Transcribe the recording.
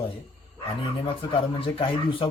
आहे. आणि येण्यामागचं कारण म्हणजे काही दिवसा.